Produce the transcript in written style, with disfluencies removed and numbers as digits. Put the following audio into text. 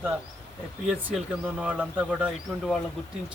పిహెచ్సిఎల్ కింద ఉన్న వాళ్ళంతా కూడా ఇటువంటి వాళ్ళని గుర్తించి.